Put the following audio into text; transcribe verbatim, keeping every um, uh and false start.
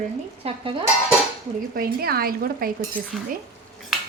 చూడండి, చక్కగా ఉడికిపోయింది. ఆయిల్ కూడా పైకి వచ్చేసింది.